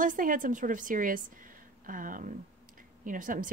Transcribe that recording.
Unless they had some sort of serious, something